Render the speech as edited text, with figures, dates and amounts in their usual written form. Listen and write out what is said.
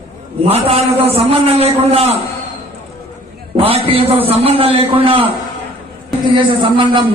మతాలతో సంబంధం లేకుండా, పార్టీలతో సంబంధం లేకుండా చేసే సంబంధం.